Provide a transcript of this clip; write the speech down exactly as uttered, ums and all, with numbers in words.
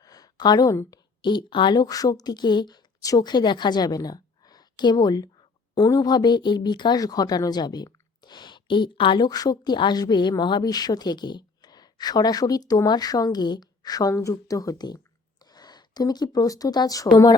কারণ এই আলোক শক্তিকে চোখে দেখা যাবে না, কেবল অনুভবে এর বিকাশ ঘটানো যাবে। এই আলোক শক্তি আসবে মহাবিশ্ব থেকে সরাসরি তোমার সঙ্গে সংযুক্ত হতে। তুমি কি প্রস্তুত আছো? তোমার?